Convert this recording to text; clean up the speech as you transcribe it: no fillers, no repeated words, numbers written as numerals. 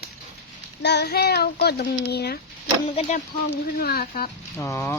เราให้เรากดตรงนี้นะแล้วมันก็จะพองขึ้นมาครับ อ๋อ